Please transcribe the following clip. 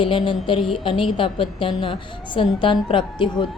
गेल्यानंतरही अनेक दाम्पत्यांना संतानप्राप्ती होत.